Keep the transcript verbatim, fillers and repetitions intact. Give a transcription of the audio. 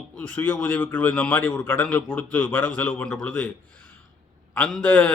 சுய உதவிக்குழு இந்த மாதிரி ஒரு கடன்கள் கொடுத்து வரவு செலவு பண்ணுற பொழுது அந்த.